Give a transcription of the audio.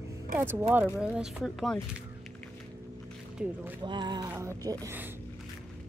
That's water, bro. That's fruit punch. Dude, wow.